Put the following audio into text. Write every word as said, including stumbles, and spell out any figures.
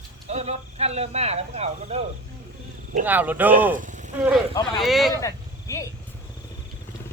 เออรถขั้นเริ่มมาแล้วมึงเอารถเด้อ มึงเอารถเด้อ เอามาอีก